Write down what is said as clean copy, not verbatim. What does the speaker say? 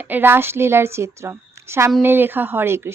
রাসলীলার চিত্র, সামনে লেখা হরে কৃষ্ণ।